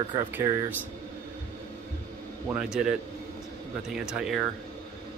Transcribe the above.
Aircraft carriers. When I did it, got the anti-air.